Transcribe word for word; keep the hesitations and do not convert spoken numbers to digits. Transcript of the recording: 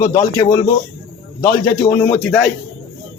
দলকে বলবো, দল যেটি অনুমতি দেয়।